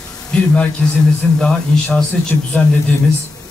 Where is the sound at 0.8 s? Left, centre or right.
Centre.